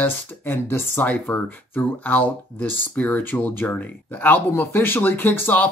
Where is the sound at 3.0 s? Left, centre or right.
Left.